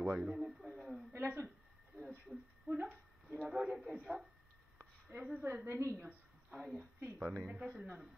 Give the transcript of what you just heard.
Huayro. El azul. El azul. ¿Uno? ¿Y la gloria que está? Ese es de niños. Ah, ya. Sí, Para niños. De acá es el normal.